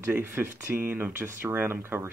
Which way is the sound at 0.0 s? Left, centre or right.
Right.